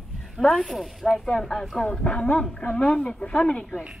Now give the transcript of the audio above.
Merchants like them are called Kamon. Kamon is the family crest.